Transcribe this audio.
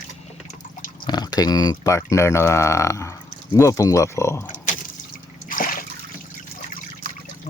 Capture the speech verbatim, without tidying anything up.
Aking partner na gwapong gwapo.